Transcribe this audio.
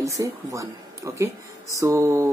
I'll say 1. Okay, so